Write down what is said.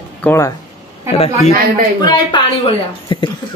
କଳା। ଏଟା ପୁରା ଏଇ ପାଣି ଭଳିଆ।